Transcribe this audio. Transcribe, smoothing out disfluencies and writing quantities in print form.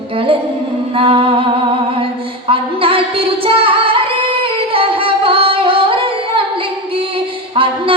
ാൾ അന്നാൾ തിരുചാരേ ദഹബായോരെല്ലാം ലങ്കി.